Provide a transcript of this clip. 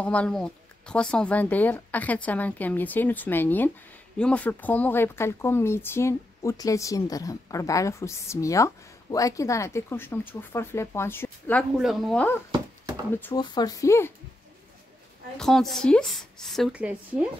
Normalement 320 داير، آخر ثمن كان 280. اليوم في البرومو غيبقى لكم 230 درهم، 4600. وأكيد غنعطيكم شنو متوفر في les pointures. La couleur noire متوفر فيه 36، 36.